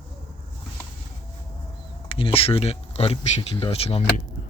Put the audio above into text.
Yine şöyle garip bir şekilde açılan bir